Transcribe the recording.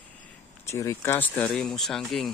Ciri khas dari Musang King.